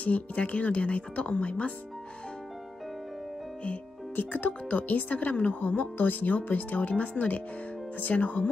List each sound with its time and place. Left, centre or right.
0.0 s a woman's voice: left
4.1 s a woman's voice: left